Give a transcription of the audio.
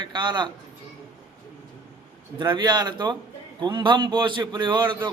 రకాల ద్రవ్యాలతో కుంభం పోసి పులిహోరతో.